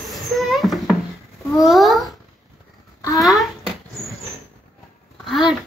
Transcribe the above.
O R R.